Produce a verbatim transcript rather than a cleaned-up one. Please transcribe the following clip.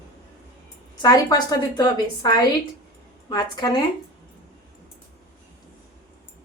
চারিপাশটা দিতে হবে, সাইড, মাঝখানে।